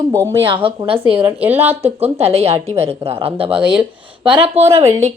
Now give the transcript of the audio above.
பொம்மையாக குணசேகரன் எல்லாத்துக்கும் தலையாட்டி வருகிறார். அந்த வகையில் வரப்போற வெள்ளி.